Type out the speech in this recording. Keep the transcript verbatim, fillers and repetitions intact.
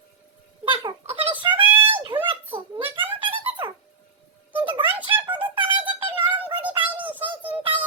দেখো, এখানে সবাই ঘুমাচ্ছে, ন্যাকামোটা দেখেছো? কিন্তু গনসার পদুর তলায় যে একটা নরম গদি পাইনি, সেই চিন্তায়।